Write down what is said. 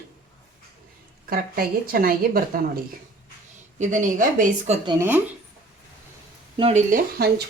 ಕರೆಕ್ಟಾಗಿ ಚೆನ್ನಾಗಿ ಬರ್ತಾವೆ ನೋಡಿ. ಇದನ್ನೀಗ ಬೇಯಿಸ್ಕೊತೇನೆ. ನೋಡಿ, ಇಲ್ಲಿ ಹಂಚ್.